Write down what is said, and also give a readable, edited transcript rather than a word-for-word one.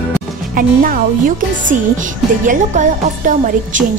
And now you can see the yellow color of turmeric changes.